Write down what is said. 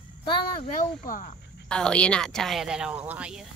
But I'm a robot. Oh, you're not tired at all, are you?